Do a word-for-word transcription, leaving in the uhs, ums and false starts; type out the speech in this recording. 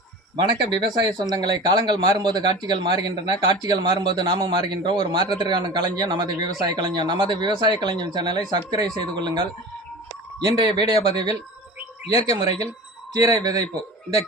வணக்கம் விவசாய சொந்தங்களை. காலங்கள் மாறும்போது காட்சிகள் மாறுகின்றன, காட்சிகள் மாறும்போது நாமும் மாறுகின்றோம். ஒரு மாற்றத்திற்கான களஞ்சியம் நமது விவசாய களஞ்சியம். நமது விவசாய களஞ்சியம் சேனலை சப்ஸ்கிரைப் செய்து கொள்ளுங்கள். இன்றைய வீடியோ பதிவில் இயற்கை முறையில் கீரை விதைப்பு. இந்த